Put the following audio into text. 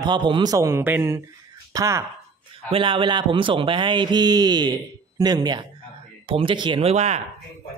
พอผมส่งเป็น ภาพ เวลาผมส่งไปให้พี่ หนึ่งเนี่ย ผมจะเขียนไว้ว่า